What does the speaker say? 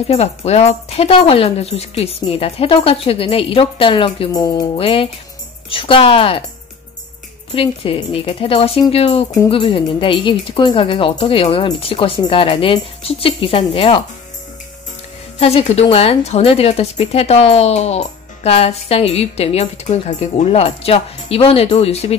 살펴봤고요. 테더 관련된 소식도 있습니다. 테더가 최근에 1억 달러 규모의 추가 프린트, 그러니까 테더가 신규 공급이 됐는데 이게 비트코인 가격에 어떻게 영향을 미칠 것인가라는 추측 기사인데요. 사실 그동안 전해드렸다시피 테더가 시장에 유입되면 비트코인 가격이 올라왔죠. 이번에도 뉴스비.